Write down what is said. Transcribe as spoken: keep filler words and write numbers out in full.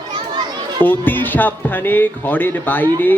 অতি সাবধানে ঘরের বাইরে।